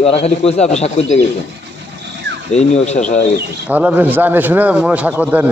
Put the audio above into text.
ওরা খালি কইছে আপনি স্বাক্ষর দিয়ে গেছেন, এই নিয়োগ শেষ হয়ে গেছে। তাহলে আপনি জানে শুনে মনে স্বাক্ষর দেননি।